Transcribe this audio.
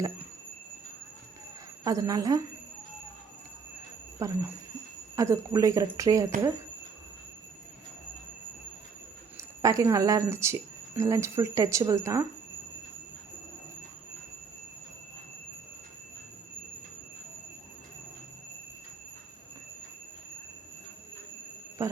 அதனால் பாருங்கள், அதுக்குள்ளே வைக்கிற ட்ரே அது. பேக்கிங் நல்லா இருந்துச்சு, நல்லா இருந்துச்சு. ஃபுல் டச்சபிள் தான்.